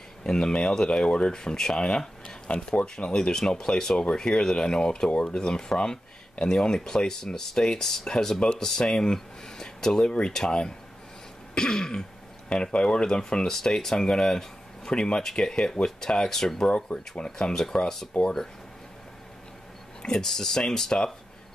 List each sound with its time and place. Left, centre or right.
0.2 s speech: centre
8.4 s speech: left
8.6 s speech: centre
13.5 s speech: centre
16.6 s speech: left
20.0 s speech: centre